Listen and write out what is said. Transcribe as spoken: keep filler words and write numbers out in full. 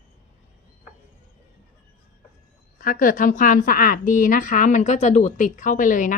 ถ้าเกิดทำความสะอาดดีนะคะ มันก็จะดูดติดเข้าไปเลยนะ